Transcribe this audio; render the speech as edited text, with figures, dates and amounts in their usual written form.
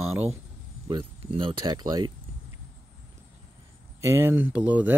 Model with no Techlite. And below that,